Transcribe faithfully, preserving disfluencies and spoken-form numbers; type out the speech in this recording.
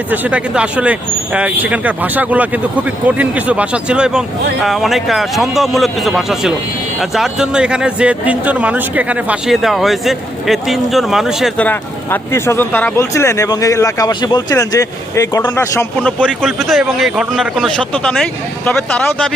সেটা কিন্তু আসলে আহ, সেখানকার ভাষাগুলো কিন্তু খুবই কঠিন কিছু ভাষা ছিল এবং আহ, অনেক আহ, সন্দেহমূলক কিছু ভাষা ছিল, আহ, যার জন্য এখানে যে তিনজন মানুষকে এখানে ফাঁসিয়ে দেওয়া হয়েছে, এই তিনজন মানুষের যারা আত্মীয় স্বজন তারা বলছিলেন এবং এই এলাকাবাসী বলছিলেন যে এই ঘটনা সম্পূর্ণ পরিকল্পিত এবং এই ঘটনার কোনো সত্যতা নেই। তবে তারাও দাবি।